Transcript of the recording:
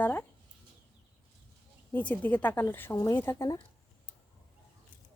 দাঁড়ায়, নিচের দিকে তাকানোর সময়ই থাকে না।